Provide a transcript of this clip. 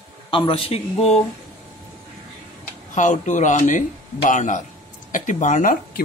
আমরা শিখব how to run a burner, একটি বার্নার।